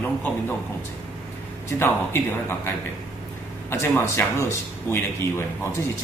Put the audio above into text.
拢国民党控制，这道吼一定爱共改变。啊，这嘛上好是唯一的机会吼，这是。